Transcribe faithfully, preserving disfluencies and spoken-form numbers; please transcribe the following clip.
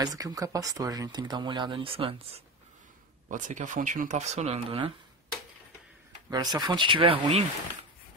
Mais do que um capacitor, a gente tem que dar uma olhada nisso antes. Pode ser que a fonte não tá funcionando, né? Agora, se a fonte estiver ruim,